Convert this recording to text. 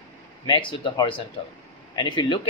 Max with the horizontal. And if you look